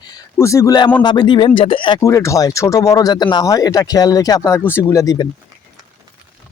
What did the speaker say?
কুচিগুলো এমনভাবে দিবেন যাতে অ্যাকুরেট হয়, ছোট বড় যাতে না হয়, এটা খেয়াল রেখে আপনারা কুচিগুলো দিবেন।